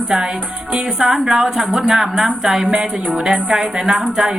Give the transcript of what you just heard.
ใจ อีสานเราช่างงดงามน้ำใจแม้จะอยู่แดนไกลแต่น้ำใจ